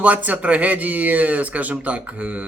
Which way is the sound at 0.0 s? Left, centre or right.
Right.